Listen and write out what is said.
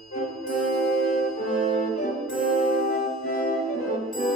(no speech)